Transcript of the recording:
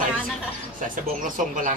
ใส่สบงแล้วทรงพลัง